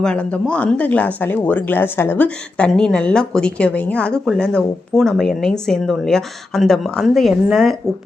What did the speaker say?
அளந்தோமோ அந்த கிளாஸாலே ஒரு கிளாஸ் அளவு தண்ணி நல்லா கொதிக்க வைங்க. அதுக்குள்ளே அந்த உப்பும் நம்ம எண்ணெயும் சேர்ந்தோம் இல்லையா, அந்த எண்ணெய் உப்பு.